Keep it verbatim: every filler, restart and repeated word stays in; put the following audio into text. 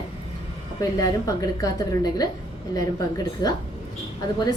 അപ്പോൾ എല്ലാവരും പങ്കെടുക്കാത്തവരുണ്ടെങ്കിൽ എല്ലാവരും പങ്കെടുക്കുക. അതുപോലെ.